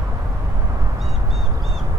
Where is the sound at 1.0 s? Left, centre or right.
Centre.